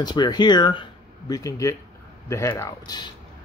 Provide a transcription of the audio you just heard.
Since we're here, we can get the head out.